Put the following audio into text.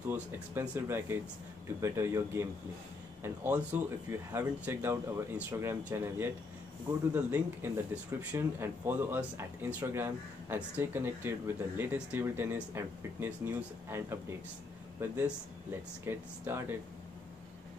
Those expensive rackets to better your gameplay. And also, if you haven't checked out our Instagram channel yet, go to the link in the description and follow us at Instagram and stay connected with the latest table tennis and fitness news and updates. With this, let's get started.